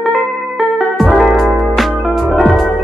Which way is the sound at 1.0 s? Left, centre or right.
Centre.